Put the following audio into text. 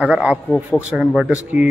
अगर आपको Volkswagen Virtus की